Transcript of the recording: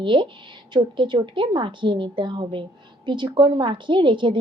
দিয়ে চটকে চটকে মাখিয়ে নিতে হবে। কিছুক্ষণ মাখিয়ে রেখে।